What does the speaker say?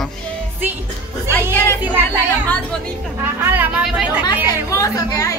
Sí, hay que decirle la más bonita. Ajá, la más bonita, lo más hermoso que hay.